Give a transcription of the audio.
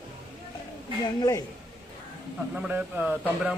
ഞങ്ങളെ നമ്മുടെ തമ്പുരാൻ.